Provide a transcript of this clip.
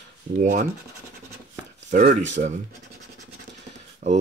1, 37,